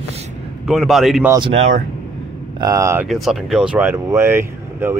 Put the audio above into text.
Going about 80 miles an hour. Gets up and goes right away. No